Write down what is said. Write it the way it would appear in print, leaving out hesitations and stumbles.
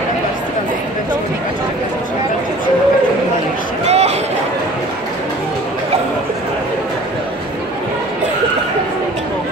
Warstwa.